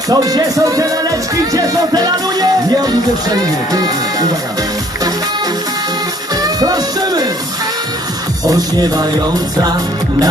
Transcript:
To gdzie są te laleczki, gdzie są te lalunie? Ja widzę wszędzie. Pięknie. Uwaga. Klaszczemy! Olśniewająca.